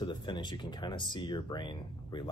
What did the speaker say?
To the finish, you can kind of see your brain relax.